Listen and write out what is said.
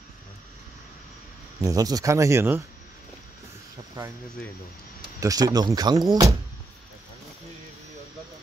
Ne, sonst ist keiner hier, ne? Ich habe keinen gesehen, du. Da steht noch ein Känguru.